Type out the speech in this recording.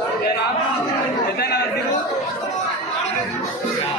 పెద్దయినా.